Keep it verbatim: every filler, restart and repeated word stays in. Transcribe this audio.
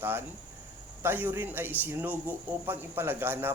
Tayo rin ay isinugo upang ipalaganap.